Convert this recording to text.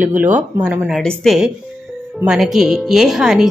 వెలుగులో మనము నడిస్తే మనకి ఏ హాని.